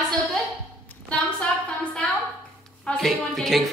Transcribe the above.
So good? Thumbs up, thumbs down? How's everyone The cake.